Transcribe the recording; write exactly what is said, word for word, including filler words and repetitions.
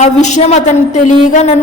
ఆ విషయం అతనికి తెలియగా నన్ను.